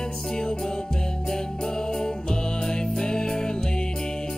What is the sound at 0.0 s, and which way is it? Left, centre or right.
Music, left.